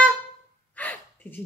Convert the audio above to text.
Did you